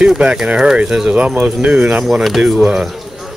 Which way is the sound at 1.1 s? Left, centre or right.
Right.